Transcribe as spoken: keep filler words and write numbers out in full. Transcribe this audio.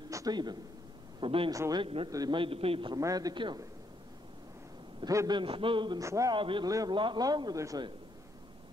Stephen for being so ignorant that he made the people so mad they killed him. If he had been smooth and suave, he'd lived a lot longer, they said.